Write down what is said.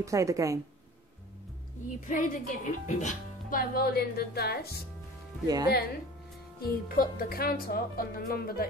Play the game? You play the game by rolling the dice. Yeah. Then you put the counter on the number that